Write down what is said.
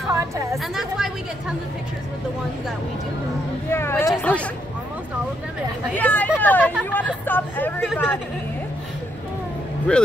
Contest. And that's why we get tons of pictures with the ones that we do love. Yeah. Which is like almost all of them anyway. Yeah, I know. You want to stop everybody. Really?